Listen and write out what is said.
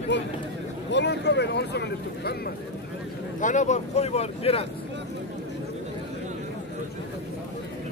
Polvon ko'p olsam deb turibdi hammasi. Tana bor, qo'y bor, beramiz.